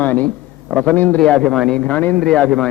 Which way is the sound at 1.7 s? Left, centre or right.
Left.